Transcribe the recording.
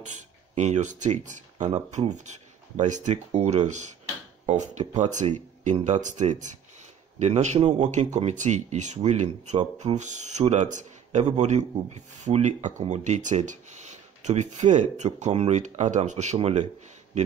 In your state and approved by stakeholders of the party in that state. The National Working Committee is willing to approve so that everybody will be fully accommodated. To be fair to Comrade Adams Oshiomhole, the